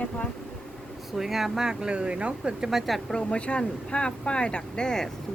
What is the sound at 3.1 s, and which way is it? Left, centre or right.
Speech, left.